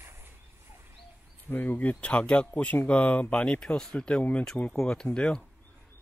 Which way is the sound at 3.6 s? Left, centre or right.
Centre.